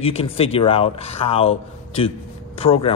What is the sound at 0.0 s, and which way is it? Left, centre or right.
Speech, centre.